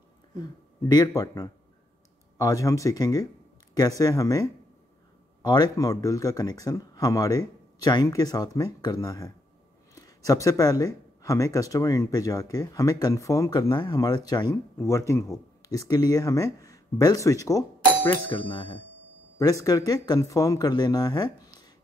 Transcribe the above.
Dear partner, आज हम सीखेंगे कैसे हमें RF module का कनेक्शन हमारे चाइम के साथ में करना है। सबसे पहले हमें कस्टमर एंड पे जाके हमें कंफर्म करना है हमारा चाइम वर्किंग हो। इसके लिए हमें बेल स्विच को प्रेस करना है। प्रेस करके कंफर्म कर लेना है।